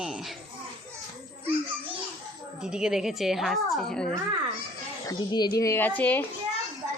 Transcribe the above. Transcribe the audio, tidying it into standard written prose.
দিদিকে দেখেছে, হাসছে। দিদি রেডি হয়ে গেছে।